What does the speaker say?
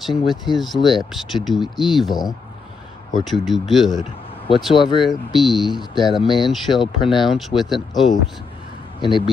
With his lips to do evil or to do good, whatsoever it be that a man shall pronounce with an oath, and it be.